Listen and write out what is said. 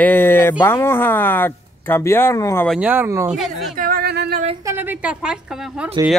Vamos a cambiarnos, a bañarnos. Que va a ganar la vez que le fresca mejor. Sí,